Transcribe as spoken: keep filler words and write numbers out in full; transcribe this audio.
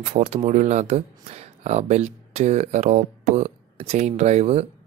Fourth മോഡ്യൂളിനകത്ത് belt, rope, chain drive.